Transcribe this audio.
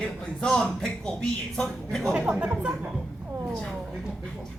예쁜 손, 배꼽 위에 손, 배꼽. 배꼽, 배꼽. 어.